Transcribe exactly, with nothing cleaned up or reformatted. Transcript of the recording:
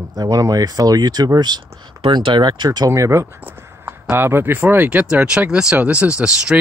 that one of my fellow YouTubers, Burnt Director, told me about. Uh, but before I get there, check this out. This is the straight.